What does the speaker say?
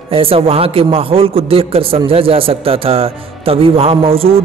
ऐसा वहां के माहौल को देखकर समझा जा सकता था। तभी वहां मौजूद।